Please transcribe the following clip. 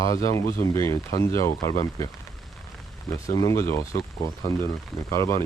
가장 무슨 병이 탄저하고 갈반병. 썩는 거죠. 썩고 탄저는 갈반은.